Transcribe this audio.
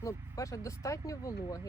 Ну, перше, достатньо вологи.